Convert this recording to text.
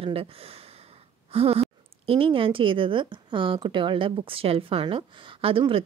ഇനി ഞാൻ ചെയ്തത് കുട്ടികളുടെ ബുക്ക് ഷെൽഫാണ്. അതും.